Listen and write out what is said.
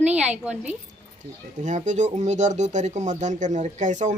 नहीं आई कौन भी। ठीक है, तो यहाँ पे जो उम्मीदवार 2 तारीख को मतदान करने वाले, कैसा?